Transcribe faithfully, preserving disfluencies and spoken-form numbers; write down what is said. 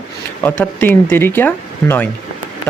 অর্থাৎ তিন তিরিকা নয়।